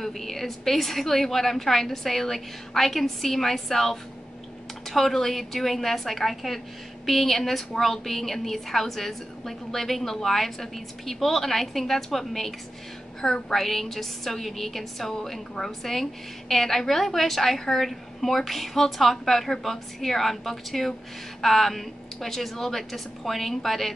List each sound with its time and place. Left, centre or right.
0.0 s a woman's voice: centre